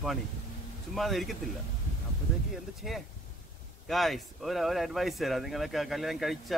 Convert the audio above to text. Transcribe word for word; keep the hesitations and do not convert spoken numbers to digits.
പണി, ചുമ്മാ ഇരിക്കത്തില്ല. അപ്പോഴത്തേക്ക് എന്ത് ചെയ്യാ ഗായ്സ്? ഒരു ഒരു അഡ്വൈസ് തരാം. നിങ്ങളൊക്കെ കല്യാണം കഴിച്ച.